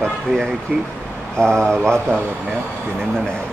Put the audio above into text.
පත්විය හැකි වාතාවරණයක් පෙනෙන්න නැහැ.